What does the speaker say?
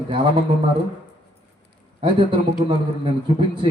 చాలా మంది ఉన్నారు. అయితే ఇద్దరు ముగ్గురు నలుగురు నేను చూపించి.